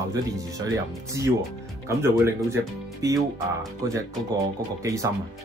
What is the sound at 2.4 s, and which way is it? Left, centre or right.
Speech, centre.